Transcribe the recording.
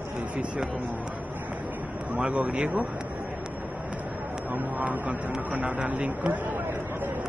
Edificio como algo griego. Vamos a encontrarnos con Abraham Lincoln.